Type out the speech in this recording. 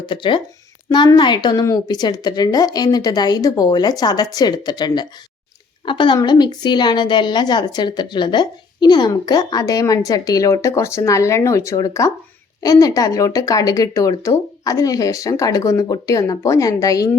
കൊടുത്തിട്ട് നന്നായിട്ടൊന്ന് മൂപ്പിച്ചെടുത്തിട്ടുണ്ട്. എന്നിട്ട് ഇതാ ഇതുപോലെ ചതച്ചെടുത്തിട്ടുണ്ട്. അപ്പോൾ നമ്മൾ മിക്സിയിലാണ് ഇതെല്ലാം ചതച്ചെടുത്തിട്ടുള്ളത്. ഇനി നമുക്ക് അതേ മൺചട്ടിയിലോട്ട് കുറച്ച് നല്ലെണ്ണ ഒഴിച്ചു കൊടുക്കാം. എന്നിട്ട് അതിലോട്ട് കടുക് ഇട്ട് കൊടുത്തു. അതിനുശേഷം കടുകൊന്ന് പൊട്ടി വന്നപ്പോൾ ഞാൻ ദാ.